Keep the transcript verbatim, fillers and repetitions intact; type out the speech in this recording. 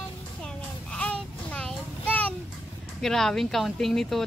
Seven, eight, nine, ten. Grabing counting ni.